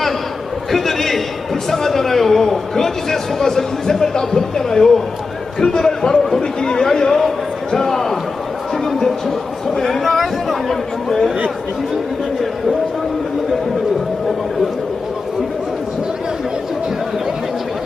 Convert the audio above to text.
그들이 불쌍하잖아요. 거짓에 속아서 인생을 다 버리잖아요. 그들을 바로 돌이키기 위하여, 자, 지금 제 손에 있는데 지금 이거에 5만 분이 배포되고 있습니다. 5만 분. 이것은 성경.